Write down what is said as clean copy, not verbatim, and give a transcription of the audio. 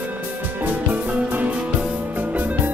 (no speech)